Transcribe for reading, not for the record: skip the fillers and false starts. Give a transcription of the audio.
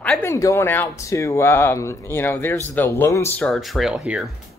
I've been going out to, you know, there's the Lone Star Trail here.